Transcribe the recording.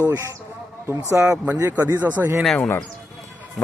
दोष तुमचा म्हणजे कधीच असं हे नाही होणार.